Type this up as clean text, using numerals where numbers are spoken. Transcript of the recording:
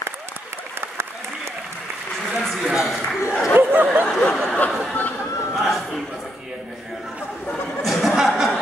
Ez ilyen, és ez nem színház. Más fiú az, aki érdekel.